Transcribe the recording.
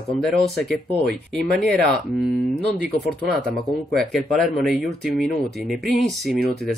Con De Rose che poi in maniera non dico fortunata, ma comunque che il Palermo negli ultimi minuti, nei primissimi minuti del